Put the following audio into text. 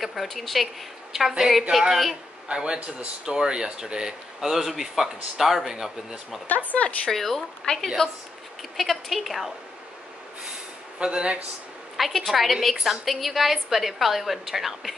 A protein shake. Trav's very picky. I went to the store yesterday. Otherwise, we'd be fucking starving up in this motherfucker. That's not true. I could go pick up takeout. For the next I could try to make something, you guys, but it probably wouldn't turn out.